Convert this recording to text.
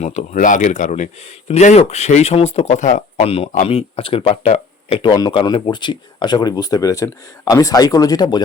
মতো রাগের কারণে। কিন্তু যাই হোক, সেই সমস্ত কথা অন্য। আমি আজকের পাঠটা একটু অন্য কারণে পড়ছি, আশা করি বুঝতে পেরেছেন। আমি সাইকোলজিটা বোঝার।